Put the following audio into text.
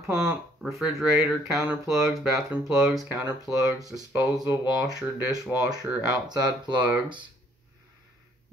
Pump, refrigerator, counter plugs, bathroom plugs, counter plugs, disposal, washer, dishwasher, outside plugs.